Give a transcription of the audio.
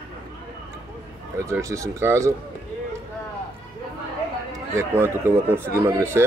Faz exercício em casa. Ver quanto que eu vou conseguir emagrecer.